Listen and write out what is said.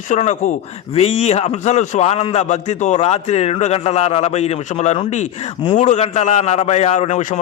ఈశ్వరునకు 1000 హంసలు స్వానంద భక్తితో రాత్రి 2:40 నుండి 3:46.